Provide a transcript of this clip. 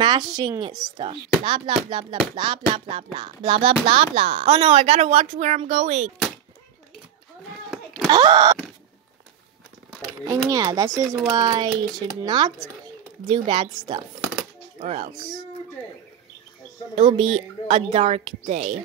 Smashing stuff. Blah, blah, blah, blah, blah, blah, blah, blah, blah, blah, blah, blah. Oh no, I gotta watch where I'm going. Oh! And yeah, this is why you should not do bad stuff, or else it will be a dark day.